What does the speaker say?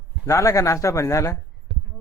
झाला का नाश्ता पाणी झाला?